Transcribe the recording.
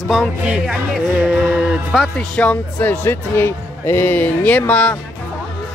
Mąki 2000 żytniej nie ma.